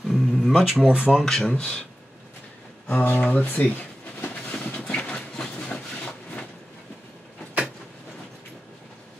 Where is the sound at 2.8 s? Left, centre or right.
Left.